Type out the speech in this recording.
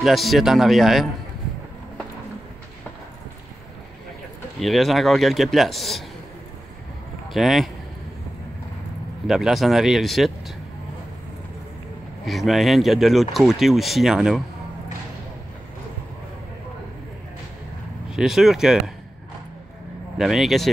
Place ici en arrière. Il reste encore quelques places. OK. De la place en arrière ici. J'imagine qu'il y a de l'autre côté aussi, il y en a. C'est sûr que la manière que c'est